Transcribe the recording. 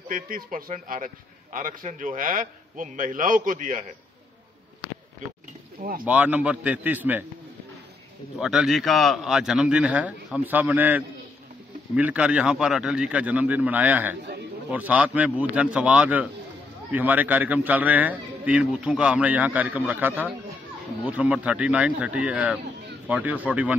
33% आरक्षण जो है वो महिलाओं को दिया है। वार्ड नंबर 33 में तो अटल जी का आज जन्मदिन है। हम सब ने मिलकर यहाँ पर अटल जी का जन्मदिन मनाया है और साथ में बूथ जन संवाद भी हमारे कार्यक्रम चल रहे हैं। तीन बूथों का हमने यहाँ कार्यक्रम रखा था, बूथ नंबर 39, 30, 40 और 41।